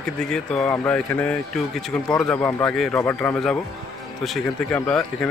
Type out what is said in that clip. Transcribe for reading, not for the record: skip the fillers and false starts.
দিকে। তো আমরা এখানে একটু কিছুক্ষণ পর যাব, আমরা আগে রবার ড্রামে যাব। তো সেখান থেকে আমরা এখানে।